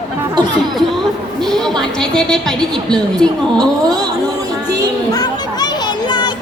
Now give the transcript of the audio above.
โอ้สุดยอดแม่ เมื่อวานใช้เส้นได้ไปได้หยิบเลย จริงเหรอ เอออร่อยจริง ไม่เคยเห็นเลย